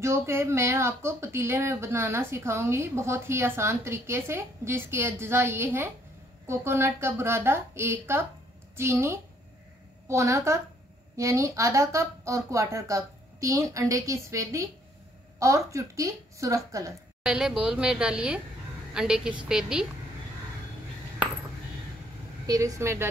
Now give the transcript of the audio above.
जो कि मैं आपको पतीले में बनाना सिखाऊंगी बहुत ही आसान तरीके से, जिसके अज्जा ये हैं: कोकोनट का बुरादा 1 कप, चीनी 0.75 कप यानी आधा कप और 1/4 कप, 3 अंडे की सफ़ेदी और चुटकी सुरख कलर। पहले बोल में डालिए अंडे की सफ़ेदी, फिर इसमें डालिए।